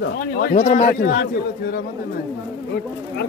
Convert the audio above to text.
नत्र मार्छु।